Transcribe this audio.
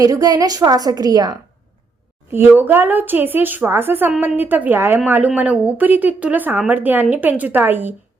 మెరుగైన శ్వాసక్రియ. యోగాలో చేసే శ్వాస సంబంధిత వ్యాయామాలు మన ఊపిరితిత్తుల సామర్థ్యాన్ని పెంచుతాయి.